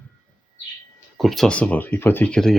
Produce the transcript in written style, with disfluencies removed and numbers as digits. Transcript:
Kupçası var. İpotekada.